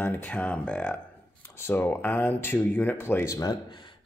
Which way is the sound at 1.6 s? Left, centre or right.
Left.